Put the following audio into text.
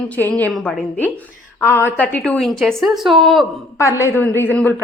Change ఏమో పడింది. 32 inches. So పర్లేదు, రీజనబుల్.